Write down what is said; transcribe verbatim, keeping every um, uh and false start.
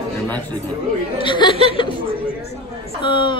You're Mexican. Oh.